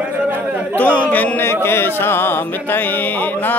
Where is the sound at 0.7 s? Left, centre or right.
Centre.